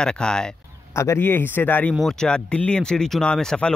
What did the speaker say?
रखा है। अगर ये हिस्सेदारी मोर्चा दिल्ली एमसीडी चुनाव में सफल।